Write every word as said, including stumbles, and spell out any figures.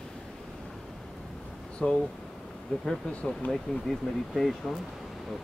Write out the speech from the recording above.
So the purpose of making this meditation of